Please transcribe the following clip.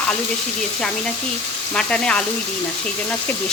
আলু বেশি দিয়েছি, আমি নাকি মাটনে আলুই দিই না, সেই জন্য আজকে বেশি।